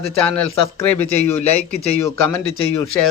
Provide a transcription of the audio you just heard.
Channel subscribe ചെയ്യൂ, like ചെയ്യൂ, comment ചെയ്യൂ, ഷെയർ.